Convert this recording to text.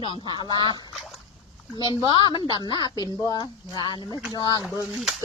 น้องถามว่า แม่นบ่ มันดำนาเป็นบ่ ว่านี่แม่พี่น้องเบิ่ง